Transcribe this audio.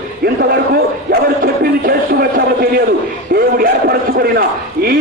ఇంతవరకు ఎవరు చెప్పింది చేస్తూ వచ్చావో తెలియదు. దేవుడు ఏర్పరచుకుని ఈ